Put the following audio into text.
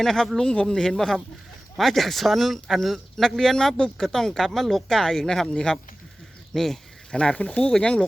นะครับ ลุงผมนี่เห็นป่ะครับ มาจากสอนอันนักเรียนมาปุ๊บก็ต้องกลับมาหลกกาอีกนะครับนี่ครับ นี่ขนาดคุณครูก็ยังหล